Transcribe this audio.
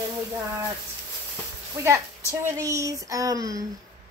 And we got two of these.